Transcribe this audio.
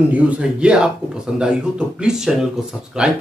News है ये आपको पसंद आई हो तो प्लीज़ चैनल को सब्सक्राइब।